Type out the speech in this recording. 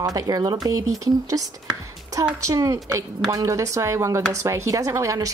That your little baby can just touch and one go this way, one go this way. He doesn't really understand.